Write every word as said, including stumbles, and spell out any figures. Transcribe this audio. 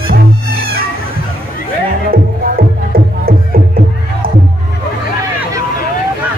Suara vokal.